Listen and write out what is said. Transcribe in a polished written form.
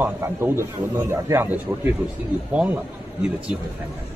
敢兜的时候，弄点这样的球，对手心里慌了，你的机会才来。